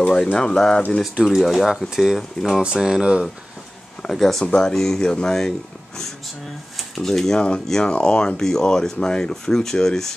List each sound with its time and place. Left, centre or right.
0.1 s speech: centre
1.2 s speech: centre
2.6 s speech: centre
4.0 s speech: centre
7.0 s speech: centre
7.3 s speech: left
8.4 s speech: centre